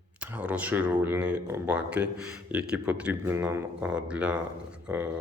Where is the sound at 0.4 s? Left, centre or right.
Centre.